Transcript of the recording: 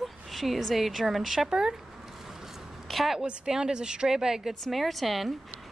She is a German Shepherd. Cat was found as a stray by a Good Samaritan.